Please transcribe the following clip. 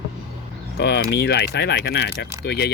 ก็มีหลายไซส์หลายขนาดครับตัวใหญ่